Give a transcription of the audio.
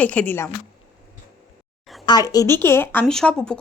রেখে দিলাম। আর এদিকে আমি সব উপকরণ।